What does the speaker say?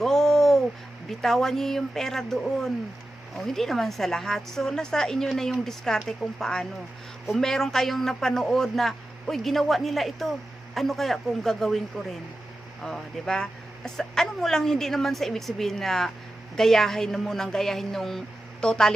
Go! Bitawan niyo yung pera doon. Oh, hindi naman sa lahat. So, nasa inyo na yung diskarte kung paano. Kung meron kayong napanood na, uy, ginawa nila ito. Ano kaya kung gagawin ko rin? Oh, 'di ba? Ano mo lang, hindi naman sa ibig sabihin na gayahin na mo nang gayahin nung totally.